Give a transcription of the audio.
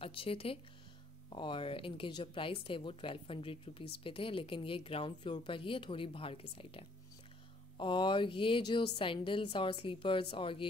अच्छे थे और इनके जो प्राइस थे वो 1200 रुपीज़ पे थे, लेकिन ये ग्राउंड फ्लोर पर ही है, थोड़ी बाहर के साइड है। और ये जो सैंडल्स और स्लीपर्स और ये।